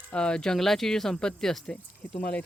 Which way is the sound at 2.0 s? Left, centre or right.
Left.